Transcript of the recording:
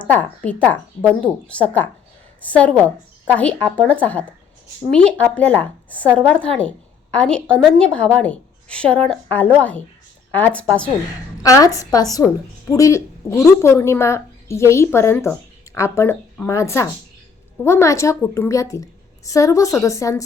माता, पिता, बंधू, सखा सर्व काही आपणच आहात. मी आपल्याला सर्वार्थाने आणि अनन्य भावाने शरण आलो आहे. आजपासून पुढील गुरुपौर्णिमा येईपर्यंत आपण माझा व माझ्या कुटुंबातील सर्व सदस्यांचा.